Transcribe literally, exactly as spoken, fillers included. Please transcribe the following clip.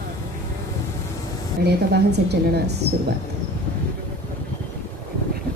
आणि आता वाहन संचलनास सुरुवात.